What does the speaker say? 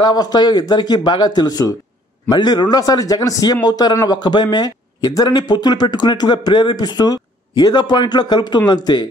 ఎలా వస్తాయో ఇద్దరికీ బాగా తెలుసు. మళ్లీ రెండోసారి జగన్ సీఎం అవుతారన్న ఒక్క భయమే ఇద్దరిని పొత్తులు పెట్టుకునేట్లుగా ప్రేరేపిస్తూ ఏదో పాయింట్లో కలుపుతుందంతే.